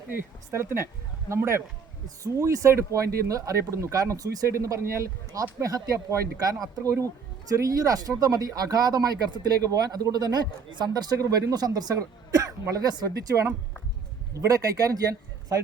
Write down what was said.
ഈ സ്ഥലത്തിന് നമ്മുടെ സൂയിസൈഡ് പോയിന്റ് എന്ന് അറിയപ്പെടുന്നു. കാരണം സൂയിസൈഡ് എന്ന് പറഞ്ഞാൽ ആത്മഹത്യാ പോയിന്റ്. കാരണം അത്ര ഒരു ചെറിയൊരു അശ്രദ്ധ മതി അഗാധമായ ഗർത്തത്തിലേക്ക് പോകാൻ. അതുകൊണ്ട് തന്നെ വരുന്ന സന്ദർശകർ വളരെ ശ്രദ്ധിച്ച് വേണം ഇവിടെ കൈകാര്യം ചെയ്യാൻ.